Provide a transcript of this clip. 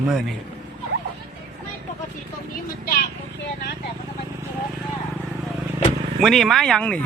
มื้อนี้ ไม่ปกติตรงนี้มันจะโอเคนะ แต่มันทำไมมันรกเนี่ย มื้อนี้มาหยังนี่